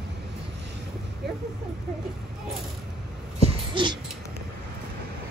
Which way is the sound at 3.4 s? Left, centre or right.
Centre.